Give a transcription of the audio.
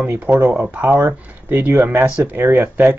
The Portal of Power. They do a massive area effect.